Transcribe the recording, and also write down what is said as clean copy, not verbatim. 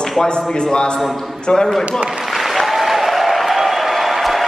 Twice as big as the last one. So everybody, come on.